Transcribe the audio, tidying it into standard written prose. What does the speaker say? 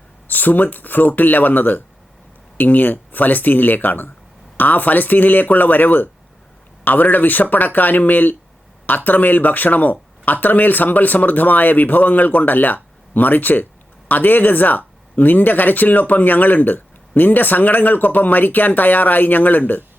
Sumud flotilla വന്നത് ഇങ്ങ് ഫലസ്തീനിലേക്കാണ്. ആ ഫലസ്തീനിലേക്കുള്ള വരവ് അവരുടെ വിശപ്പടക്കാനും മേൽ അത്രമേൽ ഭക്ഷണമോ അത്രമേൽ സമ്പൽ സമൃദ്ധമായ വിഭവങ്ങൾ കൊണ്ടല്ല, മറിച്ച് അതേ ഗസ, നിന്റെ കരച്ചിലിനൊപ്പം ഞങ്ങളുണ്ട്, നിന്റെ സങ്കടങ്ങൾക്കൊപ്പം മരിക്കാൻ തയ്യാറായി ഞങ്ങളുണ്ട്.